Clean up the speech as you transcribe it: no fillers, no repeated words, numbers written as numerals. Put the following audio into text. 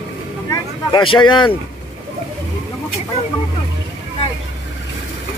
Kasya yan.